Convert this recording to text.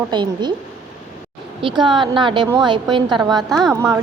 అయింది. ఇక నా డెమో అయిపోయిన తర్వాత.